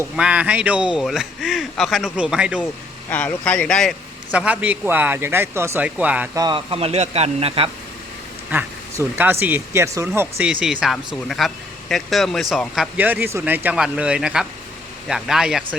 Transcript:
มาให้ดู เอาคันถูกๆมาให้ดู ลูกค้าอยากได้สภาพดีกว่า อยากได้ตัวสวยกว่าก็เข้ามาเลือกกันนะครับ อ่ะ0947064430 นะครับแทรกเตอร์มือสองครับ เยอะที่สุดในจังหวัดเลยนะครับ อยากได้อยากซื้อ